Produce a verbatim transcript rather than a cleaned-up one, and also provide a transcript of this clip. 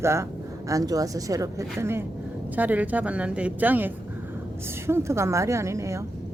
안 좋아서 새로 폈더니 자리를 잡았는데 입장이 흉터가 말이 아니네요.